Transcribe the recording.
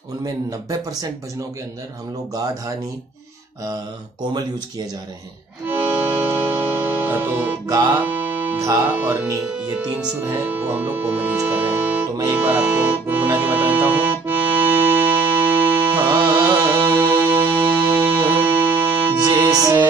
उनमें 90% भजनों के अंदर हम लोग गा धा नी कोमल यूज किए जा रहे हैं। तो गा, धा और नी ये तीन सुर हैं, वो हम लोग कोमल यूज कर रहे हैं। तो मैं एक बार आपको गुनगुना के बता देता हूँ। हाँ, जिस।